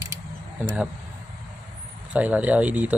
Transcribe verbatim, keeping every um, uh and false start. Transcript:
เห็นไหมครับ ไฟหลอด แอล อี ดี ตัว